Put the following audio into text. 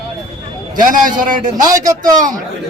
జయనాగేశ్వరరెడ్డి నాయకత్వం.